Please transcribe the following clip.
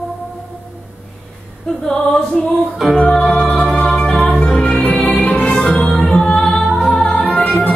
Δώσ' μου χρώμα απ' τα χείλη σου.